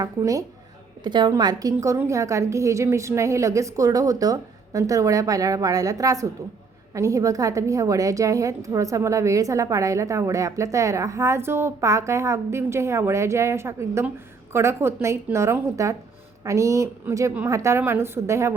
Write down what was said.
चाकूने त्याच्यावर मार्किंग करून घ्या, कारण की हे जे मिश्रण आहे हे लगेच कोरडं होतं, नंतर वड्या पाडायला त्रास होतो. आणि हे बघा, आता मी ह्या वड्या ज्या आहेत, थोडासा मला वेळ झाला पाडायला, त्या वड्या आपल्या तयार. हा जो पाक आहे हा अगदी म्हणजे ह्या वड्या ज्या आहे अशा एकदम कडक होत नाहीत, नरम होतात आणि म्हणजे म्हातारा माणूससुद्धा ह्या.